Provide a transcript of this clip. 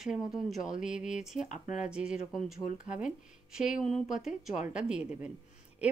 মতন জল দিয়ে দিয়েছি। আপনারা যে যেরকম ঝোল খাবেন সেই অনুপাতে জলটা দিয়ে দেবেন।